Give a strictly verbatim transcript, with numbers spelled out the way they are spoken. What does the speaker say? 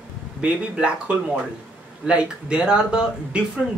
Baby black hole model. Like there are the different